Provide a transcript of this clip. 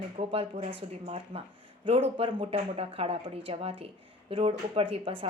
અને ગોપાલપુરા સુધી માર્ગમાં રોડ ઉપર મોટા મોટા ખાડા પડી જવાથી રોડ ઉપરથી પસાર.